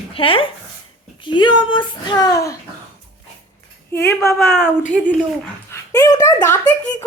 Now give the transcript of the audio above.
হ্যাঁ, কি অবস্থা! এ বাবা, উঠিয়ে দিল। এই ওটা দাঁতে কি?